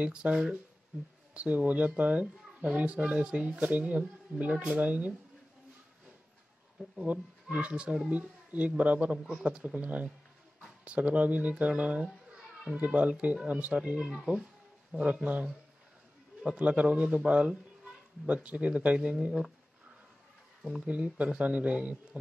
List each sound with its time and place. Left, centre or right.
0.0 s a child's voice: centre
7.5 s a child's voice: centre
20.8 s speech: centre